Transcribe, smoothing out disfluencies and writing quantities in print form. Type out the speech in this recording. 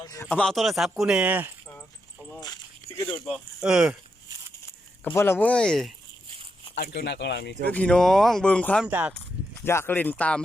เอามาเอาโทรศัพท์กูแน่ เอามาสิกระโดดบ่ เออ กระบละเว้ย อันกองหน้ากองหลังนี่ พี่น้องเบิ่งความจากอยากเล่นตาม